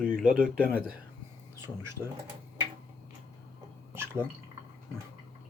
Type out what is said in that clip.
Suyuyla dök demedi. Sonuçta. Çık lan.